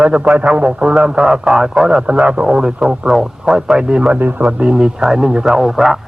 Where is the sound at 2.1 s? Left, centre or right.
Right.